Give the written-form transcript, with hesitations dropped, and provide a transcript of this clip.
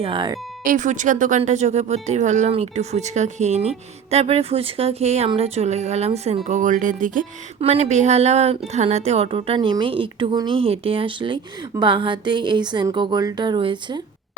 আর এই ফুচকার দোকানটা চোখে পড়তেই ভাবলাম একটু ফুচকা খেয়ে নিই। তারপরে ফুচকা খেয়ে আমরা চলে গেলাম সেনকো গোল্ডের দিকে। মানে বেহালা থানাতে অটোটা নেমে একটুখানি হেঁটে আসলেই বাঁ হাতেই এই সেনকো গোল্ডটা রয়েছে।